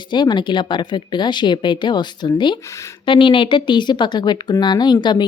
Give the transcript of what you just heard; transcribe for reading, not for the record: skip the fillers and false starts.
మనకి ఇలా పర్ఫెక్ట్గా షేప్ అయితే వస్తుంది. కానీ నేనైతే తీసి పక్కకు పెట్టుకున్నాను. ఇంకా.